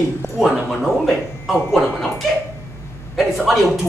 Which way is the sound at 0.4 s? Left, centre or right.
Centre.